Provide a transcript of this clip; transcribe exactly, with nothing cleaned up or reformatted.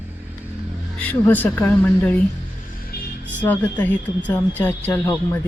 शुभ सकाळ मंडळी, स्वागत आहे तुमचं आमच्या आजच्या व्लॉगमध्ये.